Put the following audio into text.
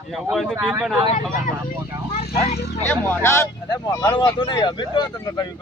એવું હોય તો બિલ બનાવો, ખબર પડે. એ મોઘા. અરે મોઘાનો વાંધો નહીં, અમે તો તમને કહ્યું.